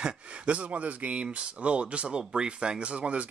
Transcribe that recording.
This is one of those games, just a little brief thing. This is one of those